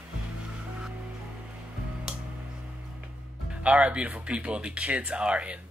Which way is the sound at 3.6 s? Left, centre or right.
Right.